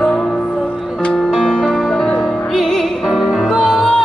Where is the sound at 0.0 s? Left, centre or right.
Centre.